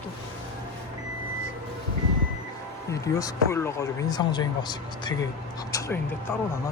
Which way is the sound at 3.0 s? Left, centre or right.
Centre.